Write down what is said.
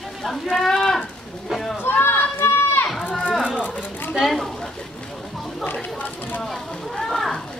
네.